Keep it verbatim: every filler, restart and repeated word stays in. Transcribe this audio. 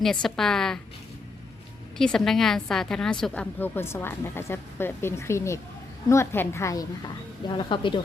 เนสสปา ที่สำนักงานสาธารณสุขอำเภอโพนสวรรค์นะคะ จะเปิดเป็นคลินิกนวดแผนไทยนะคะ เดี๋ยวเราเข้าไปดู